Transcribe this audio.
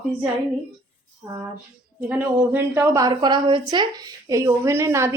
Office যাইনি। আর এখানে ওভেনটাও বার করা হয়েছে। এই ওভেনে না।